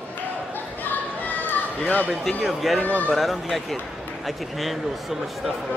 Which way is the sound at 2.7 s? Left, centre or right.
Left.